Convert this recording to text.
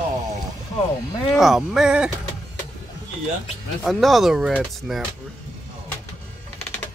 Oh man. Oh man. Another red snapper.